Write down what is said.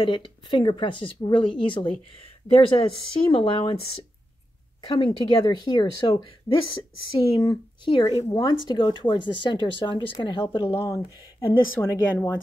That it finger presses really easily. There's a seam allowance coming together here. So this seam here, it wants to go towards the center, so I'm just going to help it along. And this one again wants